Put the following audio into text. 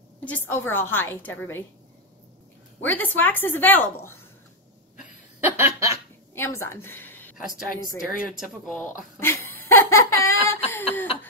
Just overall hi to everybody. Where this wax is available. Amazon. Hashtag stereotypical.